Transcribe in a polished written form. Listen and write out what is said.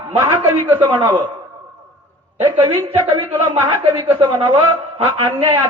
महाकवी कसं म्हणावं? हे कवींच्या कवी तुला महाकवी कसं म्हणावं? हा अन्याय.